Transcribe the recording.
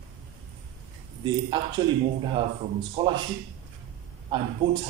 They actually moved her from a scholarship and put